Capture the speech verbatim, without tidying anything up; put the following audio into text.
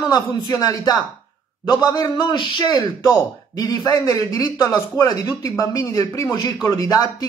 Una funzionalità, dopo aver non scelto di difendere il diritto alla scuola di tutti i bambini del primo circolo didattico.